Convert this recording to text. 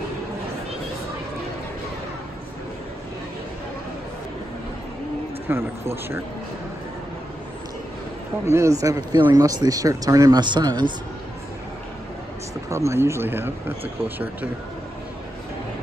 It's kind of a cool shirt. Problem is, I have a feeling most of these shirts aren't in my size. It's the problem I usually have. That's a cool shirt too.